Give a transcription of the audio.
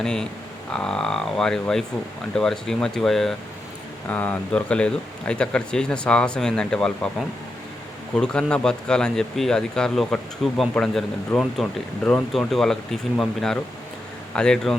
కానీ వారి వైఫ్ అంటే వారి శ్రీమతి దొరకలేదు. అయితే అక్కడ చేసిన సాహసం ఏంటంటే వాళ్ళ పాపం కొడుకన్నా బతకాలని చెప్పి అధికారులు ఒక ట్యూబ్ పంపడం జరిగింది. డ్రోన్ తోటి వాళ్ళకి టిఫిన్ పంపినారు. అదే డ్రోన్.